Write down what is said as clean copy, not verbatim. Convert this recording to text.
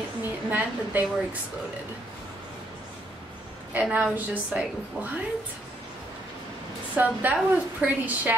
Meant that they were excluded. And I was just like, what? So that was pretty